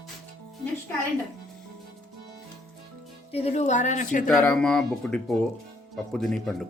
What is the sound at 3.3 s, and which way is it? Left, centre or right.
Speech, centre.